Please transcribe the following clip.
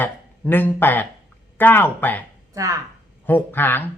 18 18 98 จ้า หกหาง